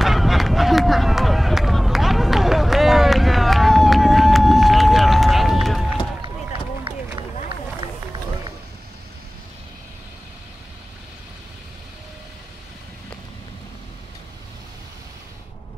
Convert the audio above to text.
There we go.